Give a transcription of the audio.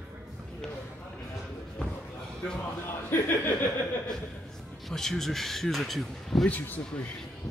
No, I'm not. My shoes are way too slippery.